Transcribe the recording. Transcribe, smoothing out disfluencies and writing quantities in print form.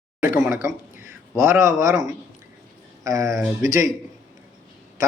வணக்கம் வணக்கம். வாரா வாரம் விஜய்.